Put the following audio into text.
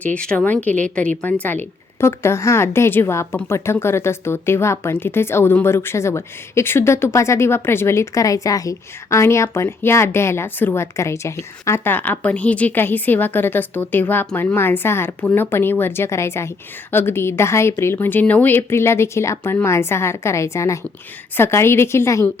श्रवण केले तरी पण चालेल. फक्त हा अध्याय जेव्हा आपण पठण करत असतो तेव्हा आपण तिथेच औदुंबर वृक्षाजवळ एक शुद्ध तुपाचा दिवा प्रज्वलित करायचा आहे आणि आपण या अध्यायाला सुरुवात करायची आहे. आता आपण ही जी काही सेवा करत असतो तेव्हा आपण मांसाहार पूर्णपणे वर्ज्य करायचा आहे. अगदी 10 एप्रिल म्हणजे 9 एप्रिलला देखील आपण मांसाहार करायचा नाही, सकाळी देखील नाही.